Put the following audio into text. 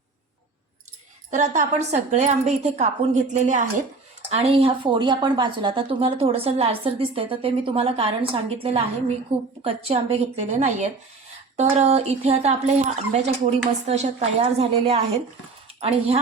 तर आता आपण सगळे आंबे इथे कापून घेतलेले आहेत आणि ह्या फोडी आपण बाजूला. आता तुम्हाला थोडंसं लालसर दिसतंय, तर ते मी तुम्हाला कारण सांगितलेलं आहे, मी खूप कच्चे आंबे घेतलेले नाही आहेत. तर इथे आता आपल्या ह्या आंब्याच्या फोडी मस्त अशा तयार झालेल्या आहेत आणि ह्या.